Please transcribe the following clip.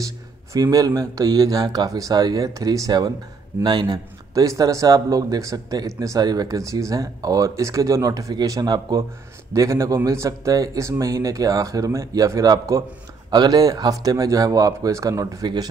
Female में तो ये जहाँ काफ़ी सारी है, 379 है। तो इस तरह से आप लोग देख सकते हैं इतनी सारी वैकेंसीज़ हैं और इसके जो नोटिफिकेशन आपको देखने को मिल सकता है इस महीने के आखिर में या फिर आपको अगले हफ्ते में जो है वो आपको इसका नोटिफिकेशन।